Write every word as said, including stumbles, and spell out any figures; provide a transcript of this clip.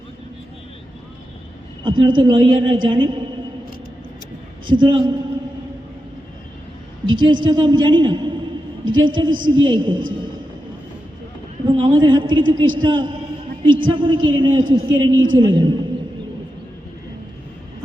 আপনারা তো লয়াররা জানেন, সুতরাং ডিটেলসটা তো আমি জানি না, ডিটেলসটা তো সিবিআই করছে এবং আমাদের হাত থেকে তো কেসটা ইচ্ছা করে কেড়ে নেওয়া, কেড়ে নিয়ে চলে গেল।